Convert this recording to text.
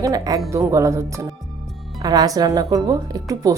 না একদম গলা ধরছে না। আর আজ রান্না করব একটু পোস্ত।